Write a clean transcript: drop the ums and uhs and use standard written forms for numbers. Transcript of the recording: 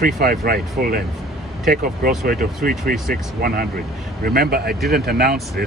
35 right, full length. Takeoff gross weight of 336 100. Remember, I didn't announce this.